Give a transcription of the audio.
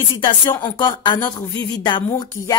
Félicitations encore à notre Vivi d'amour qui a